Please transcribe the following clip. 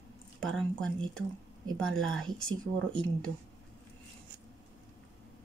Parang kwan ito, ibang lahi, siguro Indo.